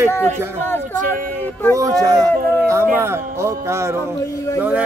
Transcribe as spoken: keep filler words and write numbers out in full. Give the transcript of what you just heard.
Escucha, escucha, amar, oh caro. No.